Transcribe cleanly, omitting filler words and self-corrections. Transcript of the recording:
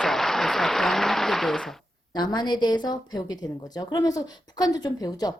그래서 대한민국에 대해서, 남한에 대해서 배우게 되는 거죠. 그러면서 북한도 좀 배우죠.